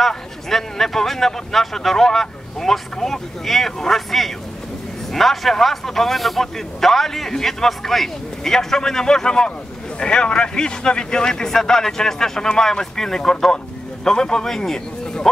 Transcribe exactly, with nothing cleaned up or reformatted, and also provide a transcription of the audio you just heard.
Не, не повинна бути наша дорога в Москву і в Росію. Наше гасло повинно бути далі від Москви. І якщо ми не можемо географічно відділитися далі через те, що ми маємо спільний кордон, то ми повинні.